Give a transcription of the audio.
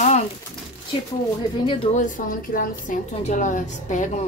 Tipo, revendedores falando que lá no centro, onde elas pegam.